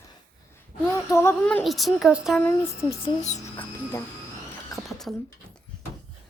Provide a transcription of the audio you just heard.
Yine dolabımın içini göstermemi istemişsiniz. Şu kapıyı da kapatalım.